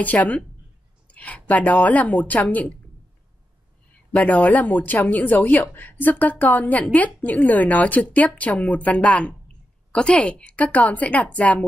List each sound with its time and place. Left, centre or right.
0.0 s speech: centre
3.9 s a woman's voice: centre